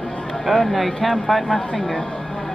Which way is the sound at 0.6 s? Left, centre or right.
Centre.